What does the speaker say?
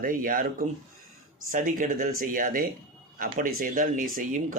யாருக்கும் சதி கெடுதல் செய்யாதே. அப்படி செய்தால் நீ செய்யும்.